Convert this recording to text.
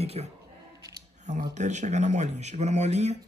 Aqui, ó. Olha lá, até ele chegar na molinha. Chegou na molinha.